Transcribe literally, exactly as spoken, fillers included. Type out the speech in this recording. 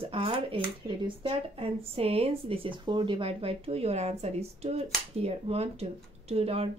Are eight. Reduce that and change. This is four divided by two. Your answer is two. Here one, two, two are.